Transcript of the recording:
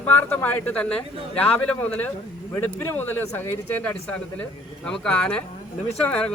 ആത്മാർത്ഥമായിട്ട് തന്നെ രാവിലെ മുതൽ വെളുപ്പിന് മുതൽ സഹകരിച്ചതിന്റെ അടിസ്ഥാനത്തിൽ നമുക്ക് ആന നിമിഷ നേരം.